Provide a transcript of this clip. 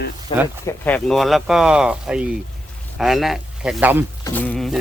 แขกนวลแล้วก็ไอ้ อะไรนะแขกดำ อืม